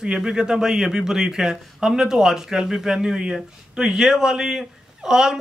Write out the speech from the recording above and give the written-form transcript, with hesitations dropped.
ये भी कहते हैं भाई ये भी ब्रीच है, हमने तो आजकल भी पहनी हुई है। तो ये वाली।